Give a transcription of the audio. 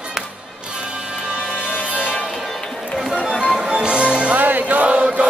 はい、ゴー。